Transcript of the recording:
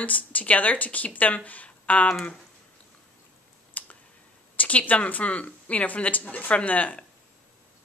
Together to keep them from, you know, from the.